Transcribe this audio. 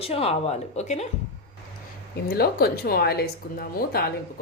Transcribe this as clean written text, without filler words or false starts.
కొంచెం ఆవాలు, ఓకేనా. ఇందులో కొంచెం ఆయిల్ వేసుకుందాము తాలింపు.